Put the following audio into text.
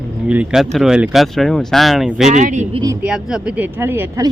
પેલી કથરો, એટલે કથરો હું સાણી ભરી હતી. સાડી ભરી હતી. આમ જો બધે ઠળીએ.